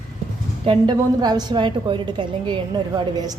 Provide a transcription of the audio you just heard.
2-3 പ്രാവശ്യമായിട്ട് കോരിയെടുക്കുക, അല്ലെങ്കിൽ എണ്ണ ഒരുപാട് വേസ്റ്റ്.